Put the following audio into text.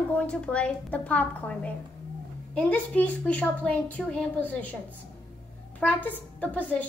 I'm going to play the Popcorn Bear. In this piece, we shall play in two hand positions. Practice the position.